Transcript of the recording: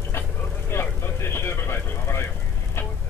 Ja, dat is begrepen. Gaan we maar.